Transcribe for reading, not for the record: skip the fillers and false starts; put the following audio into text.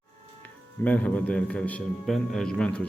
Merhaba değerli kardeşlerim, ben Ercüment Hoca.